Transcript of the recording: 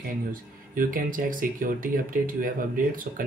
Can use. You can check security update you have update. So.